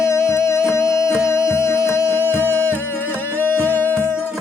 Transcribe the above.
(no speech)